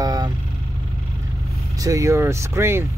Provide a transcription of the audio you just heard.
to your screen.